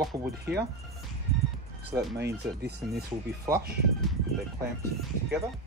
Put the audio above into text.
Block of wood here, so that means that this and this will be flush, they're clamped together.